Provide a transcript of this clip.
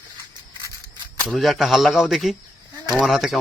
তনুজা, একটা হাল লাগাও দেখি তোমার হাতে কেমন।